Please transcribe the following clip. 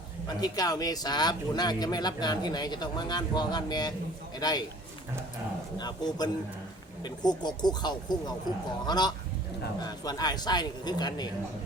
วันที่ 9 เมษาปู่นาคจะไม่รับงานที่ไหนจะต้องมางานพ่องานแม่ให้ได้ ปู่เป็นคู่กกคู่เข่าคู่เหงาคู่ก่อเขาเนาะ ส่วนอ้ายไส้นี่ก็คือกันนี่